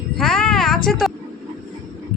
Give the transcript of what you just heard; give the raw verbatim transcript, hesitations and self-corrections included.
হ্যাঁ, আছে তো।